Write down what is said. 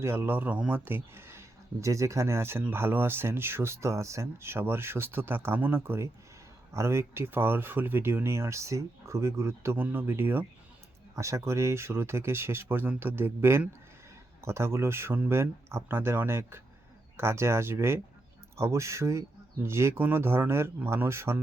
আল্লাহর রহমতে যে যেখানে আছেন ভালো আছেন, সুস্থ আছেন, সবার সুস্থতা কামনা করে আরও একটি পাওয়ারফুল ভিডিও নিয়ে আসছি। খুবই গুরুত্বপূর্ণ ভিডিও, আশা করি শুরু থেকে শেষ পর্যন্ত দেখবেন, কথাগুলো শুনবেন, আপনাদের অনেক কাজে আসবে। অবশ্যই যে কোনো ধরনের মানুষ।